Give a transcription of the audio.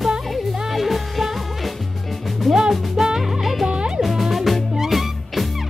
Lullaby, oh my, my lullaby.